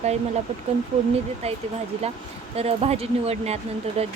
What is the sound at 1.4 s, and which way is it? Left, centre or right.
Speech, right.